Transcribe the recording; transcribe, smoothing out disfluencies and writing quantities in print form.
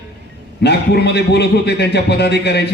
नागपूरमध्ये बोलत होते त्यांच्या पदाधिकाऱ्यांशी.